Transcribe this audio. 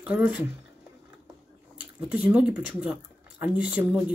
Короче, вот эти ноги почему-то, они все ноги.